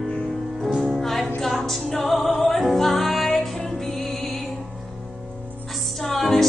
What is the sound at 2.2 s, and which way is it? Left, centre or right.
Music, left.